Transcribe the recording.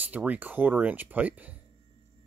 3/4 inch pipe.